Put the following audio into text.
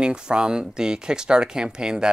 From the Kickstarter campaign that